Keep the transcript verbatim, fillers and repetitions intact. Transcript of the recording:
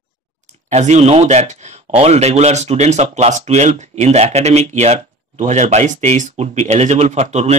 As you know that all regular students of class twelve in the academic year দু হাজার বাইশ তেইশ would be eligible for Tarun.